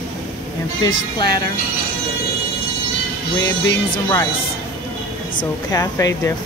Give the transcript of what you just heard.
And fish platter, red beans and rice. So Cafe de